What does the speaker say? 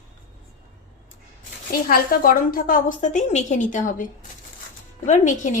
এই হালকা গরম থাকা অবস্থাতেই মেখে নিতে হবে। এবার মেখে নেব।